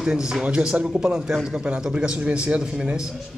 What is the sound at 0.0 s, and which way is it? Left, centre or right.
A man's voice, centre.